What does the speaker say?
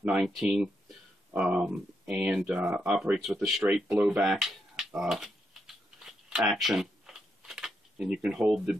19 and operates with a straight blowback action. And you can hold the